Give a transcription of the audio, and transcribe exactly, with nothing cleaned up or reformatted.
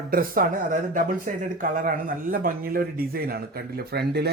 ഡ്രസ്സാണ്. അതായത് double sided കളറാണ്. നല്ല ഭംഗിയുള്ള ഒരു ഡിസൈൻ ആണ്. കണ്ടില്ലേ? ഫ്രണ്ടിലെ.